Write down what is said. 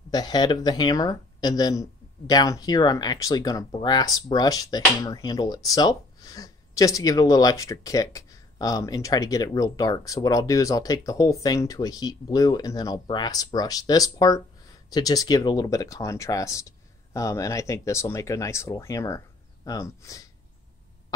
the head of the hammer, and then down here I'm actually going to brass brush the hammer handle itself just to give it a little extra kick and try to get it real dark. So what I'll do is I'll take the whole thing to a heat blue, and then I'll brass brush this part to just give it a little bit of contrast. And I think this will make a nice little hammer.